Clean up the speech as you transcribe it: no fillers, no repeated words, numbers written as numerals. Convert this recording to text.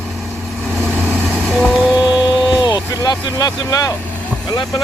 โอ้ ขึ้นแล้ว ขึ้นแล้ว ขึ้นแล้ว ไปเลย ไปเ